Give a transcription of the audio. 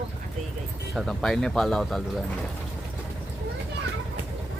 కథం పైనే పాలు తాగుతారు చూడండి.